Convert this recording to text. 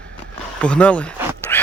Погнали!